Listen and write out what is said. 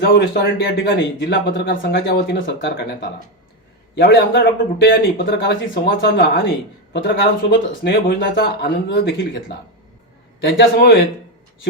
Jijau restaurant या ठिकाणी जिल्हा पत्रकार संघाच्या वतीनं सत्कार करण्यात आला. यावेळी आमदार डॉक्टर गुट्टे यांनी पत्रकारांशी संवाद साधला आणि पत्रकारांसोबत स्नेहभोजनाचा आनंद देखील घेतला. त्यांच्यासमवेत.